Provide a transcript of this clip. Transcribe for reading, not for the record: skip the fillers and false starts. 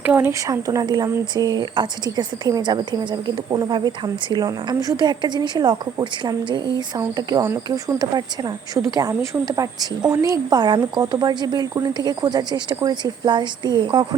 ওকে অনেক সান্ত্বনা দিলাম যে আচ্ছা ঠিক আছে, থেমে যাবে থেমে যাবে, কিন্তু কোনোভাবেই থামছিল না। আমি শুধু একটা জিনিসই লক্ষ্য করছিলাম যে এই সাউন্ডটা কি অন্য কেউ শুনতে পারছে না, শুধু কি আমি শুনতে পাচ্ছি? অনেকবার আমি কতবার যে বেলকনি থেকে খোঁজার চেষ্টা করেছি ফ্ল্যাশ দিয়ে, কখনো।